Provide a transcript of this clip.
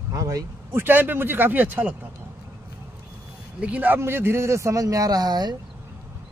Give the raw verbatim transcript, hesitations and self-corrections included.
हाँ भाई। उस टाइम पे मुझे काफ़ी अच्छा लगता था, लेकिन अब मुझे धीरे धीरे समझ में आ रहा है।